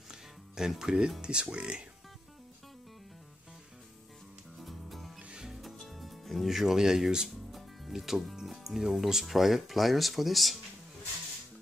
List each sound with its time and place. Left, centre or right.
0.1 s music: centre
1.2 s speech: centre
4.6 s music: centre
5.3 s music: centre
5.6 s speech: centre